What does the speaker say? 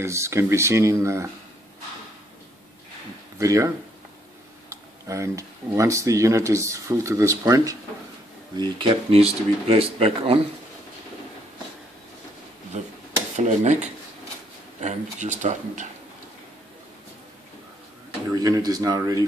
As can be seen in the video. And once the unit is full to this point, the cap needs to be placed back on the filler neck and just tightened. Your unit is now ready.